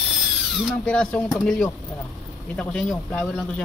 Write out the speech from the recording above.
5 pirasong tornilyo. Kita ko sa inyo, flower lang to siya.